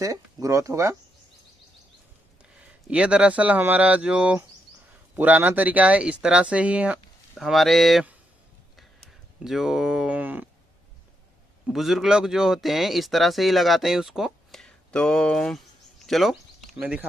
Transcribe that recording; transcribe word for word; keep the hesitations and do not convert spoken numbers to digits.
से ग्रोथ होगा। ये दरअसल हमारा जो पुराना तरीका है, इस तरह से ही हमारे जो बुजुर्ग लोग जो होते हैं इस तरह से ही लगाते हैं उसको। तो चलो मैं दिखा।